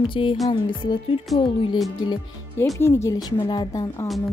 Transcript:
Ceyhan ve Sıla Türkoğlu ile ilgili yepyeni gelişmelerden anında.